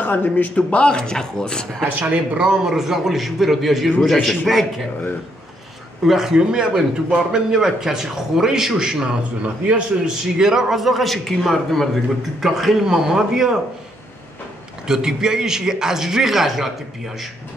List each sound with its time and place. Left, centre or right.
0.0 s a man's voice: left
0.6 s a man's voice: left
2.0 s speech: right
2.6 s a man's voice: centre
6.0 s a man's voice: centre
12.4 s a man's voice: centre
14.9 s a man's voice: centre